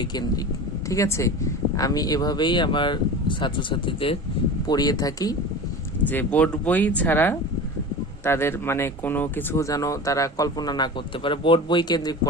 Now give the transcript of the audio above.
কেন্দ্রিক, ঠিক আছে? আমি এভাবেই আমার ছাত্রছাত্রীদের পড়িয়ে থাকি যে বোর্ড বই ছাড়া তাদের মানে কোনো কিছু যেন তারা কল্পনা না করতে পারে, বোর্ড বই কেন্দ্রিক।